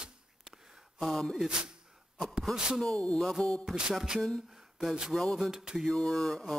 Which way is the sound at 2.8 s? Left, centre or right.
Centre.